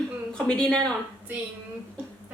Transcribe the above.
Comedy แน่นอน จริง